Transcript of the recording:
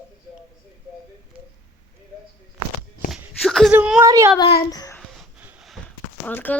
Şu kızım var ya ben. Arkadaşlar.